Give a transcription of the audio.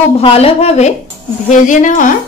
ভালোভাবে ভেজে নেওয়া।